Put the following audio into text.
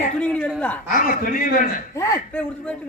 துணி கிணி வேணுங்களா? ஆமா, துணி வேணும். போய் கொடுத்து போயிட்டு.